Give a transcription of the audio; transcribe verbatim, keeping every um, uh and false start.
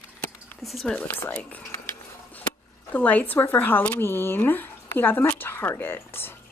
This is what it looks like. The lights were for Halloween. He got them at Target.